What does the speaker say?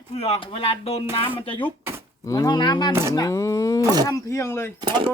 เผื่อเวลาโดนน้ำมันจะยุบเหมือนห้องน้ำบ้านผมน่ะเขาทำเพียงเลยพอโดน